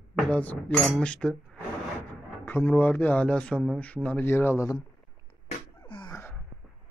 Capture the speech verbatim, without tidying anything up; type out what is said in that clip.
Biraz yanmıştı. Kömür vardı ya, hala sönmemiş. Şunları geri alalım.